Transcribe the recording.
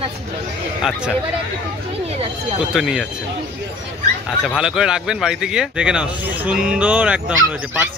আচ্ছা, পুত্র নিয়ে যাচ্ছে। আচ্ছা, ভালো করে রাখবেন বাড়িতে গিয়ে। দেখে নাও, সুন্দর একদম রয়েছে।